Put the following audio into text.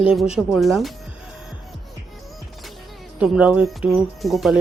বসে পড়লাম। তোমরাও একটু গোপালের।